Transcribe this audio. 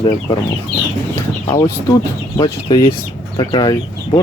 В кормушку. А ось тут, бачите, є така.